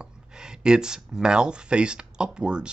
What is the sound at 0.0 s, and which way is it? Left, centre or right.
Speech, centre.